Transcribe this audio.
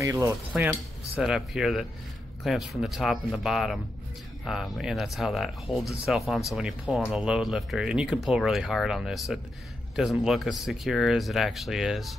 Made a little clamp set up here that clamps from the top and the bottom, and that's how that holds itself on. So when you pull on the LoadLifter, and you can pull really hard on this, it doesn't look as secure as it actually is.